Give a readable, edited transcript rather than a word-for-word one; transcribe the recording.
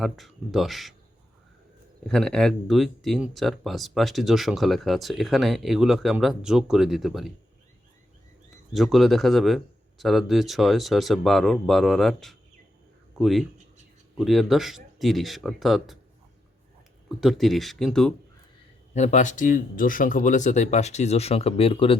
8, 10। এখানে 1, 2, 3, 4, 5, পাঁচটি জোড় সংখ্যা লেখা আছে। এখানে এগুলোকে আমরা যোগ করে দিতে পারি। যোগ করলে দেখা যাবে 4 আর 2 6, 6 6 12, 12 আর 8 20, 20 আর 10 30, অর্থাৎ উত্তর 30। কিন্তু এখানে পাঁচটি জোড় সংখ্যা বলেছে, তাই পাঁচটি জোড় সংখ্যা বের করে।